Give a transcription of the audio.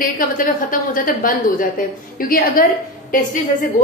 का मतलब है खत्म हो जाता है, बंद हो जाता है, क्योंकि अगर टेस्टिस ऐसे गोल।